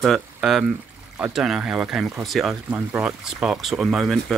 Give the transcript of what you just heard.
But I don't know how I came across it. I was one bright spark sort of moment, but